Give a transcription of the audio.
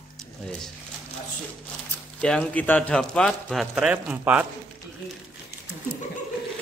Wis. Yang kita dapat baterai 4.